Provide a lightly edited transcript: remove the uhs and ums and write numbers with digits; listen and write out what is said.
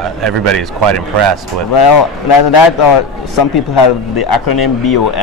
Everybody is quite impressed with. Well, that some people have the acronym BOM.